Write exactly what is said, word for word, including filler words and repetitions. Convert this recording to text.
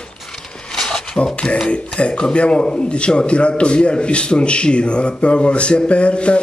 Ok, ecco, abbiamo, diciamo, tirato via il pistoncino, la valvola si è aperta.